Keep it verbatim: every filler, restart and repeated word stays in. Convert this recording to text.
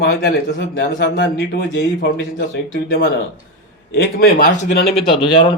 महाविद्यालय तसंच ज्ञानसाधना नीट व जेई फाउंडेशनच्या संयुक्त विद्यमानं एक मे महाराष्ट्र दिनानिमित्त ध्वजारोहण.